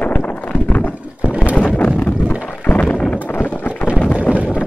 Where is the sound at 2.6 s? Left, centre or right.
Left.